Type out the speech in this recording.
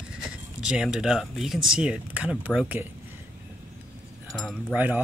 Jammed it up, but you can see it kind of broke it right off.